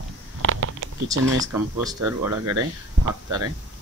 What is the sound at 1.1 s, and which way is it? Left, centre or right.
Speech, centre.